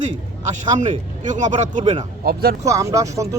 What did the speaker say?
আর সামনে এরকম অপরাধ করবে না। আমরা সন্তুষ্ট।